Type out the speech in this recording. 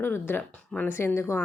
రుద్ర. మనసు ఎందుకో.